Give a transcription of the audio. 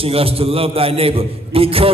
Us to love thy neighbor. Be